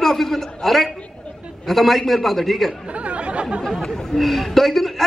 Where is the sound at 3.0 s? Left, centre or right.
Right.